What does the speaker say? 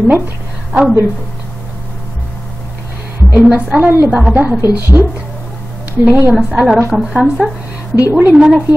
بالمتر أو بالفوت. المسألة اللي بعدها في ال sheet اللي هي مسألة رقم 5، بيقول إن أنا في